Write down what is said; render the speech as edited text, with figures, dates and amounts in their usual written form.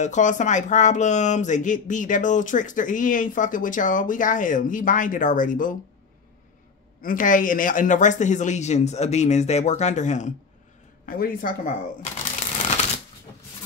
Cause somebody problems and get beat, that little trickster. He ain't fucking with y'all. We got him. He binded already, boo. Okay, and the rest of his legions of demons that work under him. Like, what are you talking about?